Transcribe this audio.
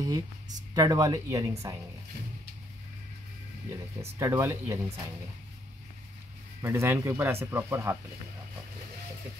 ही stud वाले earrings आएंगे। ये देखिए स्टड वाले इयररिंग्स आएंगे। मैं डिज़ाइन के ऊपर ऐसे प्रॉपर हाथ पे लेकर दिखाता हूँ। ये देखिए।